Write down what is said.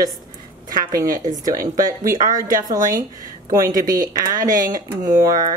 Just tapping it is doing. But we are definitely going to be adding more.